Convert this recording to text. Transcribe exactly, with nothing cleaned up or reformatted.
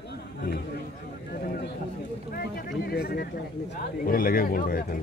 हम्म। पूरा लगेगा बोल रहा है।